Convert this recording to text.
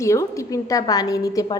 দিয়েও টিফিনটা বানিয়ে নিতে পারেন।